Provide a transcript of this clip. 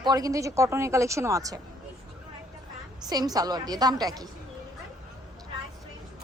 পরে কিন্তু এই যে কটনের কালেকশনও আছে, সেম সালোয়ার দিয়ে, দামটা কি?